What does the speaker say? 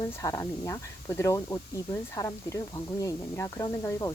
사람이냐? 부드러운 옷 입은 사람들은 왕궁에 있느니라. 그러면 너희가.